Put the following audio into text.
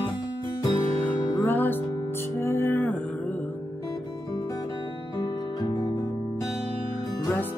Rest.